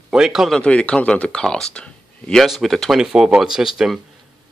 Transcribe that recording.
When it comes down to it, it comes down to cost. Yes, with a 24-volt system,